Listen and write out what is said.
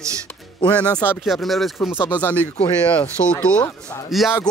O Renan sabe que é a primeira vez que foi mostrar pros meus amigos, Correia soltou. E agora.